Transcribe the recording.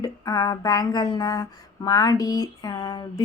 ಬ್ಯಾಂಗಲ್ನ ಮಾಡಿ.